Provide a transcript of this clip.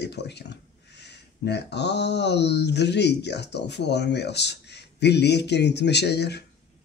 Pojkarna. Nej, aldrig att de får vara med oss. Vi leker inte med tjejer.